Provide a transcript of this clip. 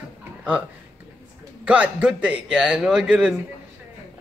Cut, good take. Yan, mga ganun.